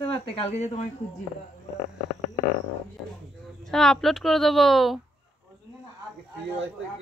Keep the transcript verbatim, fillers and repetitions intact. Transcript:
পারতে কালকে যে তোমায় খুঁজছি। সব আপলোড করে দেবো।